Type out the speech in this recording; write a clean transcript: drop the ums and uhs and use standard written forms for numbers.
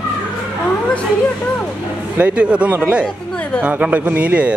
Light എത്തുന്നുണ്ടല്ലേ? ആ കണ്ടോ, ഇപ്പൊ നീലയായി.